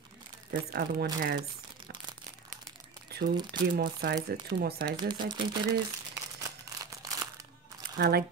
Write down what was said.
This other one has two more sizes, I think it is. I like